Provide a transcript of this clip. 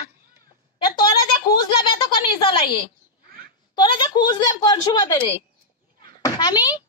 এ তোরে যে খুঁজলাম এতক্ষণ জ্বালাইয়ে, তোরে যে খুঁজলাম কোন সময় ধরে আমি।